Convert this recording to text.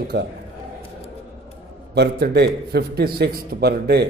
का birthday, 56th birthday.